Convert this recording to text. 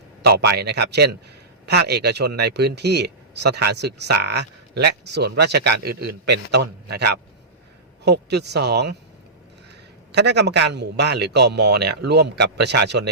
ต่อไปนะครับ เช่น ภาคเอกชนในพื้นที่สถานศึกษาและส่วนราชการอื่น ๆ เป็นต้นนะครับ 6.2 คณะกรรมการหมู่บ้านหรือกมเนี่ยร่วมกับประชาชนใน